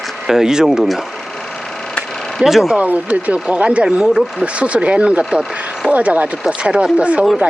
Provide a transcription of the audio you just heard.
예, 이 정도면. 여기도 저 고관절 무릎 수술했는 것도 뻗어가지고 또 새로 또 서울 가.